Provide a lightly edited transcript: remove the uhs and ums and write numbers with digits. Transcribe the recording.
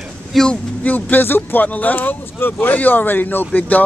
You Bizzle, partner left. Oh, what's good, boy? You already know, big dog.